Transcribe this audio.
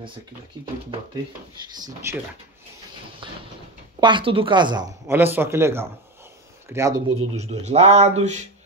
Esse aqui daqui que eu botei, esqueci de tirar. Quarto do casal, olha só que legal. Criado mudo dos dois lados.